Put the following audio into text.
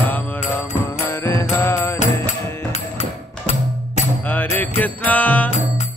Rama Rama, Hare Hare. Hare Krishna.